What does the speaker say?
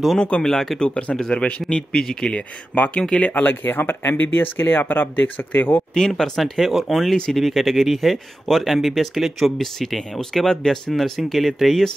दोनों को मिला के 2% reservation NEET PG के लिए, बाकियों के लिए अलग है। यहाँ पर MBBS के लिए यहाँ पर आप देख सकते हो 3% है और only CDB category है और MBBS के लिए 24 सीटें हैं। उसके बाद BSc nursing के लिए 23,